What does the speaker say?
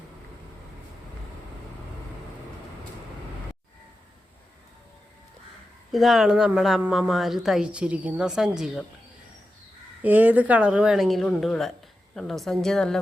ഇതാണ് നമ്മുടെ അമ്മമാർ തയ്ച്ചിരിക്കുന്ന സഞ്ചികൾ. ഏത് കളറ് വേണമെങ്കിലും ഉണ്ട് ഇവിടെ. കണ്ടോ, സഞ്ചി നല്ല.